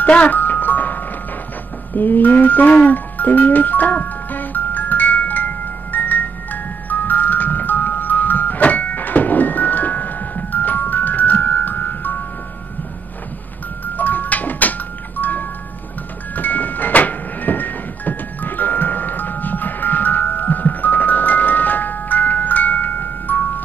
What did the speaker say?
Stuff. Do your stuff. Do your stuff.